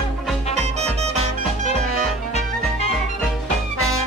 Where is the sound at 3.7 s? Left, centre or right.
Left.